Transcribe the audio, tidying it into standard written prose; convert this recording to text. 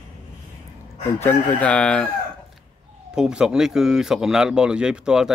អញ្ចឹងឃើញថាភូមិស្រុកនេះគឺស្រុកកំណើតរបស់លោកយាយផ្ទាល់។